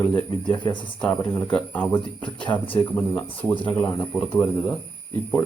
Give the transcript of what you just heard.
വിദ്യാഭ്യാസ സ്ഥാപനങ്ങൾക്ക് അവധി പ്രഖ്യാപിച്ചേക്കുമെന്ന സൂചനകളാണ് പുറത്തുവരുന്നത്. ഇപ്പോൾ.